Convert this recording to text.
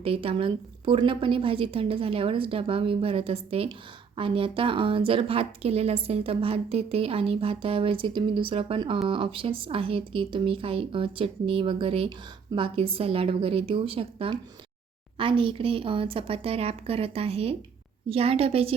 त्यामुळं पूर्णपणे भाजी थंड झाल्यावरच डबा मी भरत असते. आणि आता जर भात केलेला असेल तर भात देते आणि भाताऐवजी तुम्ही दुसरं पण ऑप्शन्स आहेत की तुम्ही काही चटणी वगैरे, बाकी सलाड वगैरे देऊ शकता. आणि इकडे चपात्या रॅप करत आहे. या डब्याची.